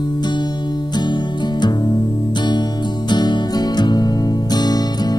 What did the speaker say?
(no speech)